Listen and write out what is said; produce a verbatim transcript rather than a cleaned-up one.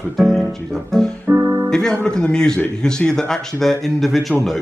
To a D, G, D. If you have a look in the music, you can see that actually they're individual notes.